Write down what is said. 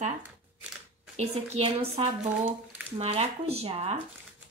Tá? Esse aqui é no sabor maracujá.